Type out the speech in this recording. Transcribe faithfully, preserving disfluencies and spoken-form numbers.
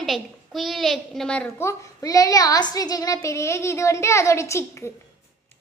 Egg, குயில் egg இந்த மாதிரி இருக்கும். உள்ளே ஆஸ்ட்ரிச் எக்னா பெரிய எக். இது வந்து அதோட சிக்கு.